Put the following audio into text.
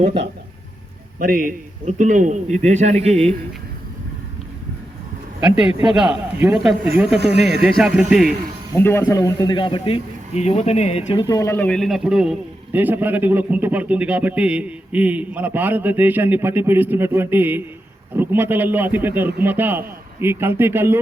యువత మరి వృద్ధులు ఈ దేశానికి కంటే ఎక్కువగా యువతతోనే దేశాభివృద్ధి ముందు వరుసలో ఉంటుంది. కాబట్టి ఈ యువతని చెడుతోళ్లలో వెళ్ళినప్పుడు దేశ ప్రగతి కూడా కుంటుపడుతుంది. కాబట్టి ఈ మన భారతదేశాన్ని పట్టి పీడిస్తున్నటువంటి రుగ్మతలలో అతిపెద్ద రుగ్మత ఈ కల్తీ కళ్ళు.